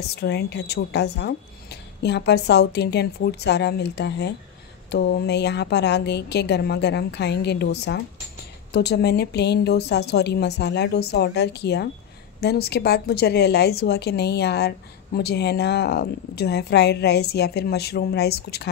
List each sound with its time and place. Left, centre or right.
0.1 s speech: left